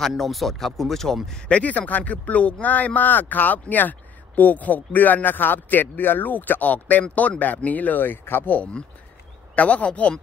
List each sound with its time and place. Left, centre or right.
0.0 s speech: centre
1.5 s a man's voice: centre